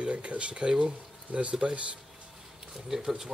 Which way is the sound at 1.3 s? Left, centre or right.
Right.